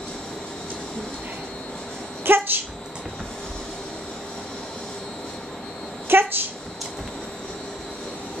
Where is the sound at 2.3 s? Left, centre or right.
Right.